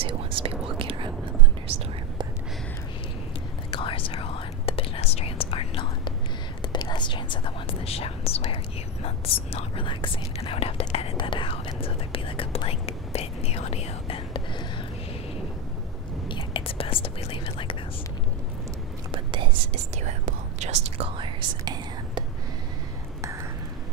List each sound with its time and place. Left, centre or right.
0.0 s whispering: right
3.7 s whispering: left
16.5 s whispering: left
19.1 s whispering: right